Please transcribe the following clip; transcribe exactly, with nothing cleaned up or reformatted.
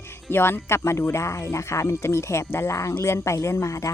ย้อนกลับมาดูได้นะคะ มันจะมีแถบด้านล่างเลื่อนไปเลื่อนมาได้